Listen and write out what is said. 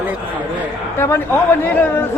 เลขเขาด้วย แต่วันอ๋อวันนี้คือ